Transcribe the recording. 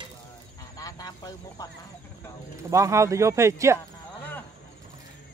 អាដើរតាមផ្លូវមុខអត់ដែរ បងហៅទៅយកភេសជ្ជៈ។